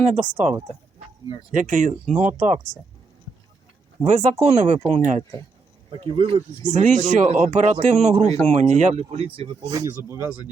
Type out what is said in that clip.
Не доставите. Який? Ну отак це. Ви закони виконуєте. Так і ви Слідчо оперативну групу мені. Національної поліції ви повинні зобов'язані.